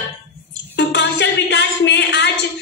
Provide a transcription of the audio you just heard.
कौशल विकास में आज।